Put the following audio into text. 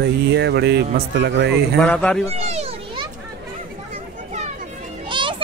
रही है, बड़ी मस्त लग रही है।